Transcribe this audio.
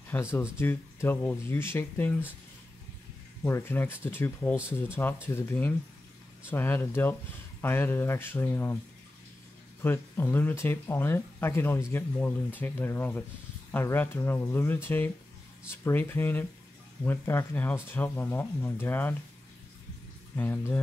Has those double U-shaped things where it connects the two poles to the top to the beam. So I had to actually put aluminum tape on it. I can always get more aluminum tape later on, but I wrapped it around with aluminum tape, spray painted, went back in the house to help my mom, my dad, and then.